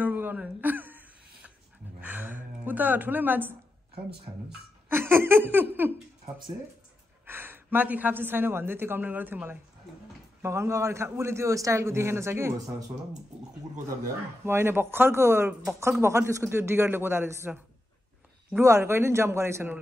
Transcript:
उता ठुलै मान्छे। खानुस् खानुस्। खाप्से? माथि खाप्से छैन भन्दै त्यो कम्प्लेन गरेको थियो मलाई। भगवान्को अगाडि उसले त्यो स्टाइलको देखेन छ कि? कुकुरको होइन, भर्खरको भर्खर त्यसको त्यो डिगरले कोदाएर जस्तो छ। ब्लूहरू कहिले पनि जम्प गरेको छैन उसले।